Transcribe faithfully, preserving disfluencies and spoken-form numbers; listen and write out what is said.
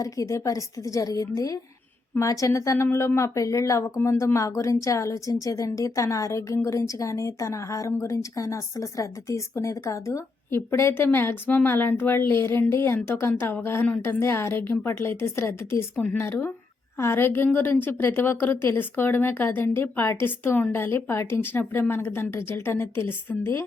ఇదే పరిస్థితి జరిగింది. మా చిన్నతనంలో మా పెళ్ళిళ్ళు అవ్వకముందు మా గురించి ఆలోచించేదండి. తన ఆరోగ్యం గురించి కానీ తన ఆహారం గురించి కానీ అస్సలు శ్రద్ధ తీసుకునేది కాదు. ఇప్పుడైతే మ్యాక్సిమం అలాంటి వాళ్ళు లేరండి. ఎంతో కొంత అవగాహన ఉంటుంది. ఆరోగ్యం పట్ల అయితే శ్రద్ధ తీసుకుంటున్నారు. ఆరోగ్యం గురించి ప్రతి ఒక్కరూ తెలుసుకోవడమే కాదండి, పాటిస్తూ ఉండాలి. పాటించినప్పుడే మనకు దాని రిజల్ట్ అనేది తెలుస్తుంది.